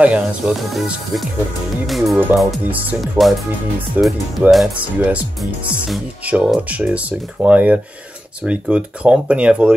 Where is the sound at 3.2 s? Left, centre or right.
Right.